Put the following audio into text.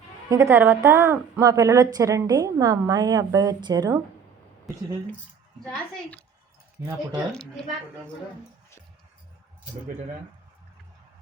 ఇంకా తర్వాత మా పిల్లలు వచ్చారండి. మా అమ్మాయి అబ్బాయి వచ్చారు. పెట్టారా?